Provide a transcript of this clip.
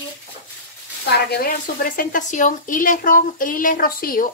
Para que vean su presentación y les rocío.